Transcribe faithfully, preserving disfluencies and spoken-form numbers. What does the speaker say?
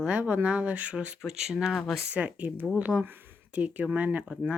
Але вона лише розпочиналася і було тільки в мене одна.